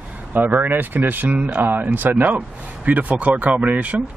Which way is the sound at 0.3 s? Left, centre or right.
Right.